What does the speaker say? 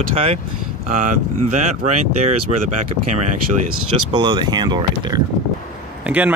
Tie. That right there is where the backup camera actually is, just below the handle right there. Again, my